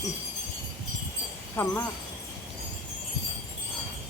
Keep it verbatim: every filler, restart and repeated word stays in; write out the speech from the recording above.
ฉ่ำมาก